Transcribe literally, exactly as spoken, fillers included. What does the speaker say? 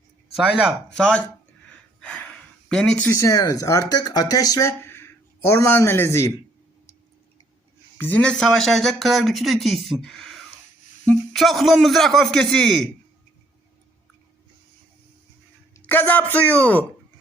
Sayla, savaş. Ben hiçbir şey. Artık ateş ve orman meleziyim. Bizimle savaşacak kadar güçlü değilsin. Çoklu mızrak öfkesi. Gazap suyu.